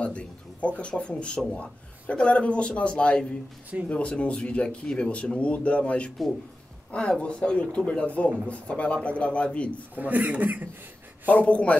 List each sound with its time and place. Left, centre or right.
0.0 s speech: centre
9.9 s a man's voice: right
11.2 s speech: left